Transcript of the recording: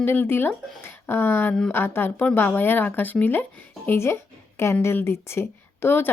দিলাম। আর তারপর বাবাই আর আকাশ মিলে এই যে ক্যান্ডেল দিচ্ছে। তো।